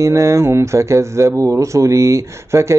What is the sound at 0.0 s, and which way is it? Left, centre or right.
Speech, right.